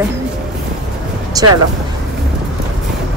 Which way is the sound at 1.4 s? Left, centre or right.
Centre.